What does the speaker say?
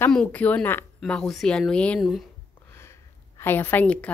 Kama ukiona mahusiano yenu hayafanyi.